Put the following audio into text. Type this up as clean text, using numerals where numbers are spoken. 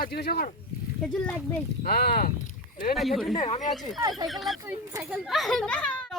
জিজ্ঞাসা কর। খেজুর লাগবে। হ্যাঁ, নে নে, খেজুর নে, আমি আছি। সাইকেল।